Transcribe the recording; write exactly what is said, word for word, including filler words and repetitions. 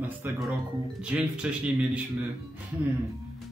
Roku. Dzień wcześniej mieliśmy... Hmm,